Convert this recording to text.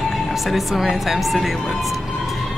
I've said it so many times today, but.